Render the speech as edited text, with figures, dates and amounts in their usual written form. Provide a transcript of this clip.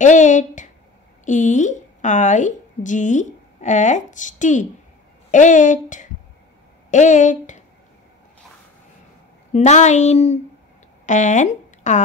8, EIGHT, 8, 8. 9, NINE,